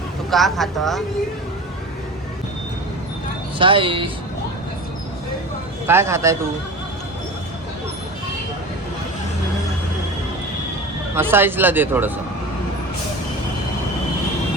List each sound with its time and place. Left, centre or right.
0.3 s speech: centre
3.6 s speech: centre
5.8 s speech: centre
11.1 s speech: centre